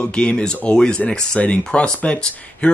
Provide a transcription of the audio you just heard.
Game is always an exciting prospect. Here